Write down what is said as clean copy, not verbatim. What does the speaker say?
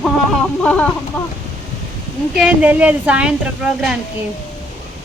అమ్మా, అమ్మా. ఇంకేం తెలియదు సాయంత్రం ప్రోగ్రామ్కి.